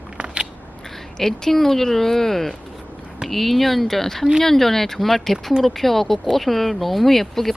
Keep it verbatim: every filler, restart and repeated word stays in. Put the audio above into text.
Antique rose를 이 년 전, 삼 년 전에 정말 대품으로 키워갖고 꽃을 너무 예쁘게.